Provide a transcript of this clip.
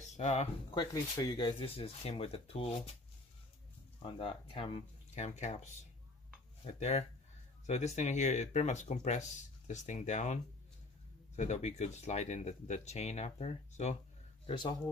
Quickly show you guys, this is came with a tool on the CamCaps right there. So this thing here, it pretty much compress this thing down so that we could slide in the chain after. So there's a whole